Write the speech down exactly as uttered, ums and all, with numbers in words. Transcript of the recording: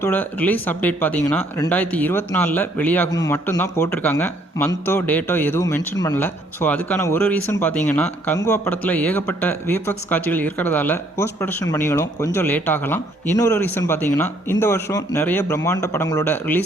படத்தோட release update பார்த்தீங்கன்னா ரெண்டாயிரத்தி இருபத்தி நாலில் வெளியாகும் மட்டும்தான் போட்டிருக்காங்க. மந்தோ டேட்டோ எதுவும் மென்ஷன் பண்ணல. ஸோ அதுக்கான ஒரு ரீசன் பார்த்தீங்கன்னா கங்குவா படத்தில் ஏகப்பட்ட விஎஃப்எக்ஸ் காட்சிகள் இருக்கிறதால போஸ்ட் ப்ரொடக்ஷன் பணிகளும் கொஞ்சம் லேட் ஆகலாம். இன்னொரு ரீசன் பார்த்தீங்கன்னா இந்த வருஷம் நிறைய பிரம்மாண்ட படங்களோட ரிலீஸ்.